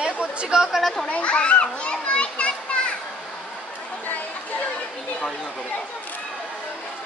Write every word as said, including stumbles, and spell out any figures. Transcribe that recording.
え、こっち側から取れんかな。いい感じの取れた。